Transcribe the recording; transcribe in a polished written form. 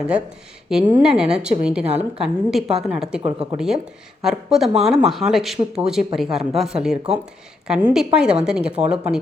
என்ன நினச்சி வேண்டினாலும் கண்டிப்பாக நடத்தி கொடுக்கக்கூடிய அற்புதமான மகாலட்சுமி பூஜை பரிகாரம் தான் சொல்லியிருக்கோம். கண்டிப்பாக இதை வந்து நீங்கள் ஃபாலோ பண்ணி.